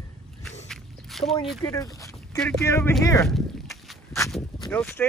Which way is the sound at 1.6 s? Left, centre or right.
Centre.